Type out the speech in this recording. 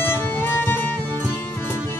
(no speech)